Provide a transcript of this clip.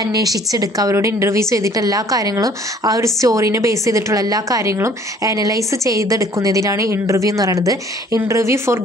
അന്വേഷിച്ചെടുക്കുക, അവരോട് ഇന്റർവ്യൂ ചെയ്തിട്ട് എല്ലാ കാര്യങ്ങളും ആ ഒരു സ്റ്റോറീനെ ബേസ് ചെയ്തിട്ടുള്ള എല്ലാ കാര്യങ്ങളും അനലൈസ് ചെയ്തെടുക്കുന്നതിനാണ് ഇന്റർവ്യൂ എന്ന് പറയുന്നത്. Interview for.